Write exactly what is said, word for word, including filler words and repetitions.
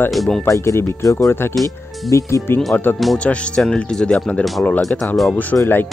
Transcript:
এবং পাইকারি বিক্রয় করে থাকি। বি কিপিং অর্থাৎ মৌচাষ চ্যানেলটি যদি আপনাদের ভালো লাগে তাহলে অবশ্যই লাইক।